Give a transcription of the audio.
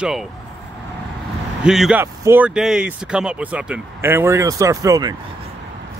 Show. Here, you got 4 days to come up with something, and we're gonna start filming.